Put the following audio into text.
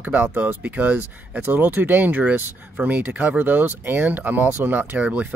About those because it's a little too dangerous for me to cover those, and I'm also not terribly